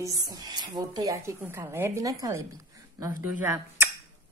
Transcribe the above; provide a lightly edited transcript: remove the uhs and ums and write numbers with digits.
Voltei aqui com o Caleb, né, Caleb? Nós dois já.